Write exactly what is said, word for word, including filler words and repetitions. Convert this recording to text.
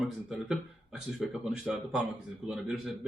İzini taratıp açılış ve kapanışlarda parmak izini kullanabilirsiniz.